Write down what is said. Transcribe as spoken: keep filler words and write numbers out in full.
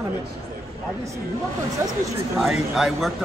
I mean, obviously, you worked on Sesame Street for a little bit. I, I worked.